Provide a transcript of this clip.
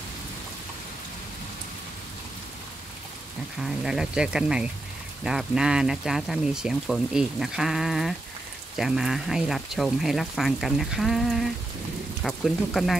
นะคะแล้วเราเจอกันใหม่ รอบหน้านะจ๊ะถ้ามีเสียงฝนอีกนะคะ จะมาให้รับชมให้รับฟังกันนะคะ ขอบคุณทุกกำลัง